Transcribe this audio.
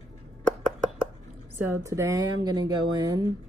So today I'm gonna go in.